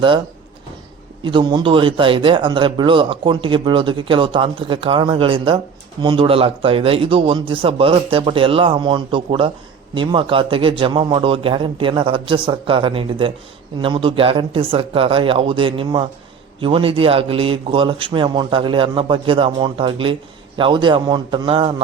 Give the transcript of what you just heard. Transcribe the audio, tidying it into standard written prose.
ಇದು ಮುಂದುವರಿತಾ ಇದೆ. ಅಂದರೆ ಅಕೌಂಟಿಗೆ ಬೀಳೋದಕ್ಕೆ ಕೆಲವು ತಾಂತ್ರಿಕ ಕಾರಣಗಳಿಂದ ಮುಂದೂಡಲಾಗ್ತಾ ಇದೆ. ಇದು ಒಂದು ದಿವಸ ಬರುತ್ತೆ. ಬಟ್ ಎಲ್ಲ ಅಮೌಂಟು ಕೂಡ ನಿಮ್ಮ ಖಾತೆಗೆ ಜಮಾ ಮಾಡುವ ಗ್ಯಾರಂಟಿಯನ್ನು ರಾಜ್ಯ ಸರ್ಕಾರ ನೀಡಿದೆ. ನಮ್ಮದು ಗ್ಯಾರಂಟಿ ಸರ್ಕಾರ. ಯಾವುದೇ ನಿಮ್ಮ ಯುವನಿಧಿ ಆಗಲಿ, ಗೃಹಲಕ್ಷ್ಮಿ ಅಮೌಂಟ್ ಆಗಲಿ, ಅನ್ನಭಾಗ್ಯದ ಅಮೌಂಟ್ ಆಗಲಿ, ಯಾವುದೇ ಅಮೌಂಟನ್ನು.